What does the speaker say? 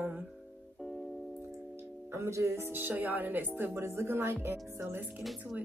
I'm gonna just show y'all in the next clip what it's looking like, and so let's get into it.